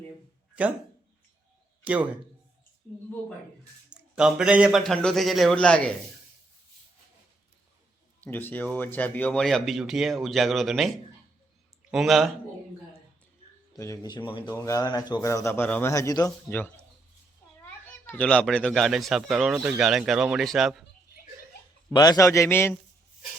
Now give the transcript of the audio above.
કેમ, કેવું છે? બહુ પાડ્યું. કમ્પ્લીટ છે, પણ ઠંડુ થઈ જાય એટલે એવું જ લાગે. જો સેવ ચા પીવા મળી, અભી જ ઉઠીએ, ઉજાગરો તો નહીં ઊંઘ આવે. બહુ ઊંઘ આવે. તો જો કિશન મમ્મી તો ઊંઘ આવે ને છોકરાઓ તો આપણે રમે હજી તો. જો તો ચલો, આપણે તો ગાર્ડન સાફ કરવાનું, તો ગાર્ડન કરવા મળી સાફ. બસ આવ જયમીન.